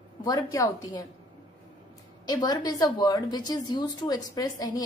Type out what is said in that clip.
Verb क्या होती है? A verb is a word which is used to express any